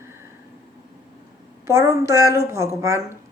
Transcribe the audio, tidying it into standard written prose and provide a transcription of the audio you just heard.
পরম দয়ালু ভগবান।